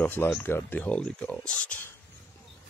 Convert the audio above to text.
Of Lord God the Holy Ghost.